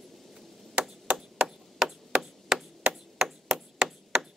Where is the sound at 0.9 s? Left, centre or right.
Centre.